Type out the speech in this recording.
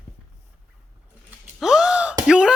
11.